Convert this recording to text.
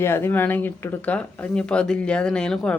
ആദ്യം വേണമെങ്കിൽ ഇട്ട് കൊടുക്കുക. ഇനിയിപ്പോൾ അതില്ലാന്നുണ്ടെങ്കിലും കുഴപ്പമില്ല.